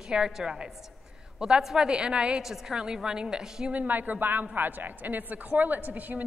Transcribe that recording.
Characterized. Well, that's why the NIH is currently running the Human Microbiome Project, and it's a correlate to the Human